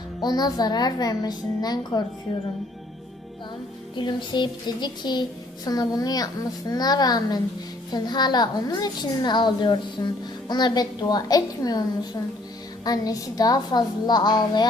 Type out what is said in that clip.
Ona zarar vermesinden korkuyorum. Adam gülümseyip dedi ki, sana bunu yapmasına rağmen sen hala onun için mi ağlıyorsun? Ona beddua etmiyor musun? Annesi daha fazla ağlaya